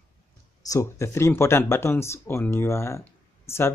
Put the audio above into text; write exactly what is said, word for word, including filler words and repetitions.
So the three important buttons on your service.